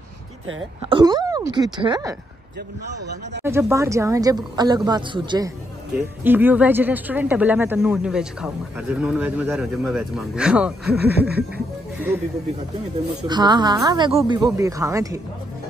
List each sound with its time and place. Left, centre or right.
0.8 s a woman's voice: centre
2.9 s a man's voice: right
3.4 s a woman's voice: centre
11.5 s music: centre
13.3 s a woman's voice: centre